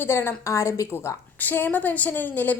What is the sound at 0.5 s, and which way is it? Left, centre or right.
Speech, left.